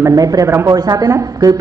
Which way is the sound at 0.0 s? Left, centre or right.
Right.